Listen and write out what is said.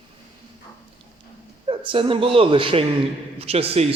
Це не було лише в часи.